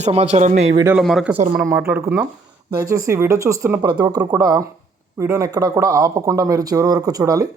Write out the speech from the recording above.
సమాచారాన్ని ఈ వీడియోలో మరొకసారి మనం మాట్లాడుకుందాం. దయచేసి ఈ వీడియో చూస్తున్న ప్రతి ఒక్కరు కూడా వీడియోని ఎక్కడా కూడా ఆపకుండా మీరు చివరి వరకు చూడాలి.